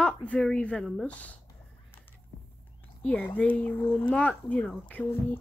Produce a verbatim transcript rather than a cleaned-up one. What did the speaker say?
Not very venomous. Yeah, they will not, you know, kill me.